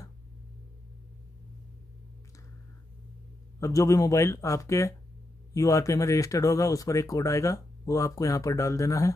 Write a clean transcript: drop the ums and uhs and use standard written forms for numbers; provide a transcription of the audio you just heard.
अब जो भी मोबाइल आपके URP में रजिस्टर्ड होगा उस पर एक कोड आएगा, वो आपको यहाँ पर डाल देना है।